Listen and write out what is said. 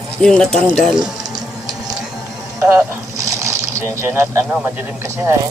Yung natanggal. Ah, pasensya na at ano, madilim kasi ha eh.